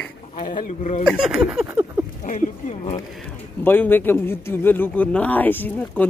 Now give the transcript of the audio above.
Ai, lukim rabis. Ai, lukim ba. Bai yu mekim YouTube ya luk nice, you know.